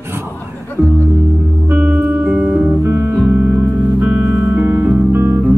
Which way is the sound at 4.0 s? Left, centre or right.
Centre.